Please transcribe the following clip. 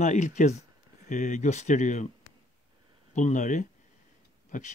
İlk kez gösteriyorum bunları. Bak.